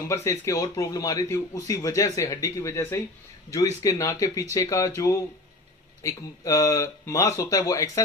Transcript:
से इसके और प्रॉब्लम आ रही थी, उसी वजह से, हड्डी की वजह से ही जो इसके नाक के पीछे का जो एक मांस होता है वो एक्सेस।